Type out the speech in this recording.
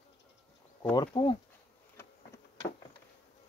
Korpu.